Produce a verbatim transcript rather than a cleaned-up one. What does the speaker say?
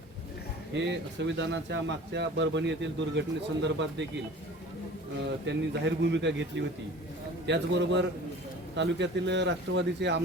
हे संविधानाच्या मागच्या परभणी येथील दुर्घटनेसंदर्भात देखील अ, त्यांनी जाहीर भूमिका घेतली होती. त्याचबरोबर तालुक्यातील राष्ट्रवादीचे आमदार.